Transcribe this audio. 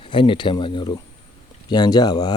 အဲ့နှစ်ထဲမှာကျွန်တော်တို့ပြန်ကြပါ။